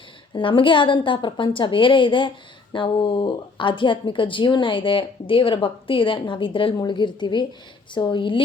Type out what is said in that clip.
ನಮಗೆ ಆದಂಥ ಪ್ರಪಂಚ ಬೇರೆ ಇದೆ, ನಾವು ಆಧ್ಯಾತ್ಮಿಕ ಜೀವನ ಇದೆ, ದೇವರ ಭಕ್ತಿ ಇದೆ, ನಾವು ಇದ್ರಲ್ಲಿ ಮುಳುಗಿರ್ತೀವಿ. ಸೊ ಇಲ್ಲಿ.